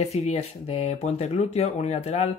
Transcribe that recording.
10 y 10 de puente glúteo unilateral.